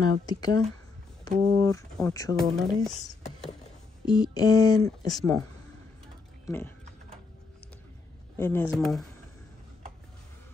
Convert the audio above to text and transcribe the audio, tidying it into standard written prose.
Náutica por $8. Y en small. Miren. En small.